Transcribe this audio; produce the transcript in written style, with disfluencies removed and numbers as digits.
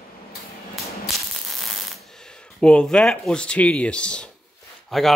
Well, that was tedious. I got